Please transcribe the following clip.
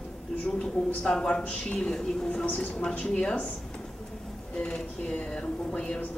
Junto com Gustavo Arco Schiller e com Francisco Martinez, que eram companheiros.